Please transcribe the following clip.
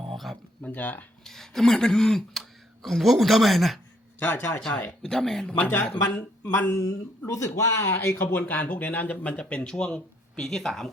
ครับ มันจะ แต่เหมือนเป็นของพวกอุลตร้าแมนนะ ใช่ใช่ใช่ อุลตร้าแมน มันจะ ผมจำได้ มันรู้สึกว่าไอ้ขบวนการพวกนี้นะมันจะเป็นช่วงปีที่3